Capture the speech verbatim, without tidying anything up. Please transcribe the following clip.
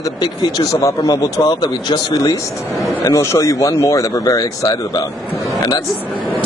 The big features of Opera Mobile twelve that we just released, and we'll show you one more that we're very excited about. And that's